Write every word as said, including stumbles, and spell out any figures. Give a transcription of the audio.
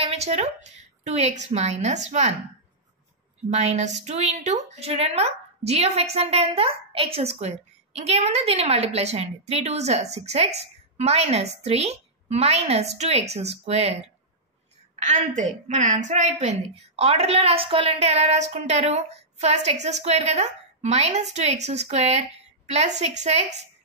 ఏమిచ్చారు? Two x minus one minus two into, చూడండి మా, G of X అంటే ఎంత? X square. ఇంకేముంది? దీన్ని మల్టిప్లై చేయండి. Three two six x minus three minus two x square. అంతే, మన ఆన్సర్ అయిపోయింది. ఆర్డర్లో రాసుకోవాలంటే ఎలా రాసుకుంటారు? First X square కదా, minus two x square plus six x.